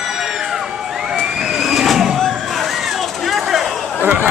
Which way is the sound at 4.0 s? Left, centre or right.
Right.